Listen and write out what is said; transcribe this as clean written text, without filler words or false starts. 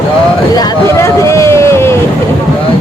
Radhe Radhe.